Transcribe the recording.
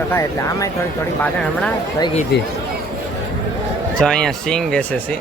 થાય એટલે આમાંય થોડી થોડી બાદણ હમણાં થઈ ગઈ હતી. જો અહીંયા સિંગ વેચે છે.